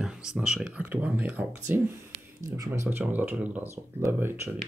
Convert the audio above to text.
Z naszej aktualnej aukcji. Proszę Państwa, chciałbym zacząć od razu od lewej, czyli